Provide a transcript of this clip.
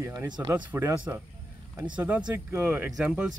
आनी सदांच फुडें आसा आनी सदांच एक एग्जाम्पल.